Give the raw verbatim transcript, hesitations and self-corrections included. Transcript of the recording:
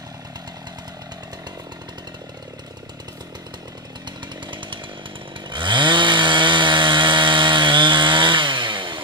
(no speech)